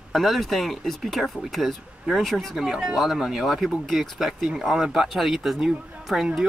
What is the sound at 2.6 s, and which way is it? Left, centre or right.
Speech, centre.